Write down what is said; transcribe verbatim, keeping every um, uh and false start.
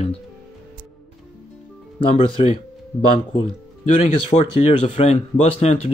Number three. Ban Kulin. During his forty years of reign, Bosnia introduced